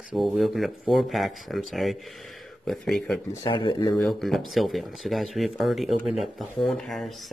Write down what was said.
Well, we opened up 4 packs, I'm sorry, with 3 cards inside of it, and then we opened up Sylveon. So guys, we've already opened up the whole entire